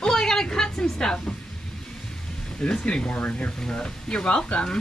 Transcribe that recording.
Oh, I got to cut some stuff. It is getting warmer in here from that. You're welcome.